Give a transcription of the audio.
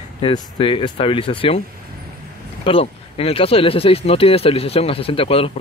estabilización. Perdón, en el caso del S6 no tiene estabilización a 60 cuadros por